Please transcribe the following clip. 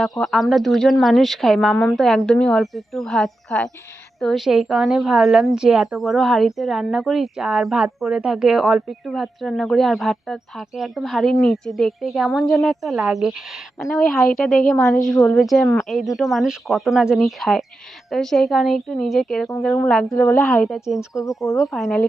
দেখো আমরা দুজন মানুষ খাই, মামাম তো একদমই অল্প একটু ভাত খায়। তো সেই কারণে ভাবলাম যে এত বড় হাঁড়িতে রান্না করি আর ভাত পড়ে থাকে, অল্প একটু ভাত রান্না করি আর ভাতটা থাকে একদম হাঁড়ির নিচে, দেখতে কেমন যেন একটা লাগে। মানে ওই হাঁড়িটা দেখে মানুষ বলবে যে এই দুটো মানুষ কত না জানি খায়। তো সেই কারণে একটু নিজে কীরকম কীরকম লাগছিলো বলে হাঁড়িটা চেঞ্জ করবো করবো ফাইনালি।